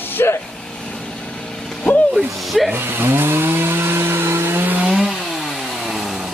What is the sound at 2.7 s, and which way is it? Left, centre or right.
Chainsaw, right.